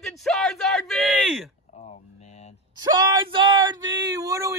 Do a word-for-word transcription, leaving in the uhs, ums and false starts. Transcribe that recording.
The Charizard V! Oh, man. Charizard V! What are we